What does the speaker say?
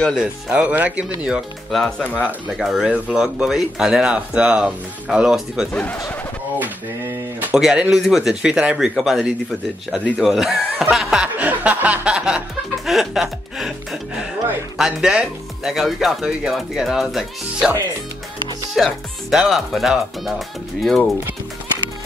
All this. When I came to New York last time, I had like a real vlog, boy, and then after I lost the footage. Oh damn. Okay, I didn't lose the footage. Faith and I break up and delete the footage. I delete all. Right. And then, like a week after we get back together, I was like, shucks, shucks. That happened, that happened, that happened. Yo.